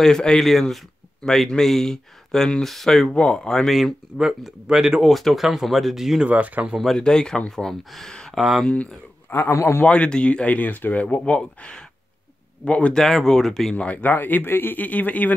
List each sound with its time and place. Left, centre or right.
0.0 s speech: centre
4.2 s speech: centre
5.0 s speech: centre
6.2 s speech: right
7.0 s speech: centre
8.1 s a sound: centre
9.3 s speech: left
9.8 s speech: left
12.9 s speech: centre
13.7 s speech: left